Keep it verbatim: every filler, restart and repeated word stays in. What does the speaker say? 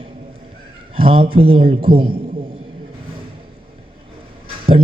ഹാഫിളുകൾക്കും.